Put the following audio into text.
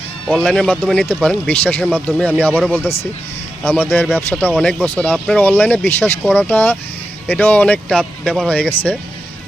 অনলাইনের মাধ্যমে নিতে পারেন, বিশ্বাসের মাধ্যমে। আমি আবারও বলতেছি, আমাদের ব্যবসাটা অনেক বছর, আপনারা অনলাইনে বিশ্বাস করাটা এটাও অনেক টাফ ব্যাপার হয়ে গেছে।